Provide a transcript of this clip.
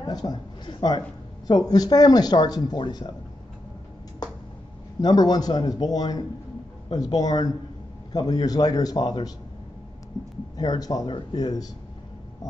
That's fine. All right. So his family starts in 47. Number one son is born. A couple of years later, Herod's father is